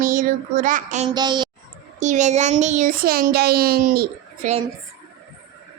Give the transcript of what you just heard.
మీరు కూడా ఎంజాయ్, ఈ వెదర్ని చూసి ఎంజాయ్ చేయండి ఫ్రెండ్స్.